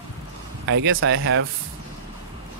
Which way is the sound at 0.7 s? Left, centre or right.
Right.